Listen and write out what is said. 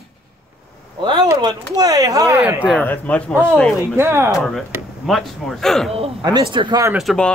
Well, that one went way high. Way up there. Wow, that's much more stable, Mr. Corbett. Much more stable. I missed your car, Mr.